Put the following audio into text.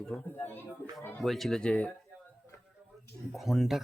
বলছিল যে ঘন্টা।